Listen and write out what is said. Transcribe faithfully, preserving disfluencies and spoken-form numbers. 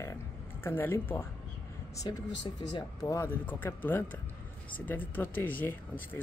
Canela em pó. Sempre que você fizer a poda de qualquer planta, você deve proteger onde fez.